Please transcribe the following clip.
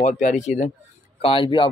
बहुत प्यारी चीज़ है। कांच भी आप।